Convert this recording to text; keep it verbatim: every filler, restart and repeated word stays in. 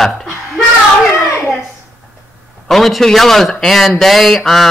How? Yes. Only two yellows, and they, um...